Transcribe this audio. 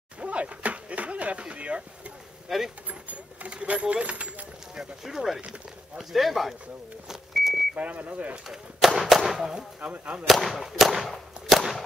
Why? It's not an FTDR. Eddie, let's go back a little bit. Yeah, shooter ready. Stand by. But I'm another SR. I'm an SR too.